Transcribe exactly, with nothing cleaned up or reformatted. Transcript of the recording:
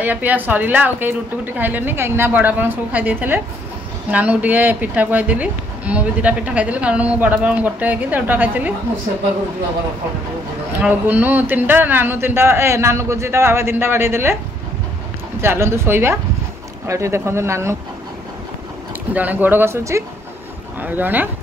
ଖାଇବା ପିଇବା ସରିଲା, ଆଉ କେହି ରୁଟି ଫୁଟି ଖାଇଲେନି, କାହିଁକିନା ବଡ଼ ବାପା ସବୁ ଖାଇ ଦେଇଥିଲେ। ନାନୁକୁ ଟିକେ ପିଠା ଖୁଆଇଦେଲି, ମୁଁ ବି ଦୁଇଟା ପିଠା ଖାଇଦେଲି, କାରଣ ମୁଁ ବଡ଼ ବାପାଙ୍କୁ ଗୋଟେ କି ଦେଢ଼ଟା ଖାଇଥିଲି। ଆଉ ଗୁନୁ ତିନିଟା, ନାନୁ ତିନିଟା, ଏ ନାନୁ କହୁଛି ତା ବାବା ତିନିଟା ବାଡ଼େଇ ଦେଲେ। ଚାଲନ୍ତୁ ଶୋଇବା। ଆଉ ଏଠି ଦେଖନ୍ତୁ, ନାନୁ ଜଣେ ଗୋଡ଼ ଘଷୁଛି ଆଉ ଜଣେ।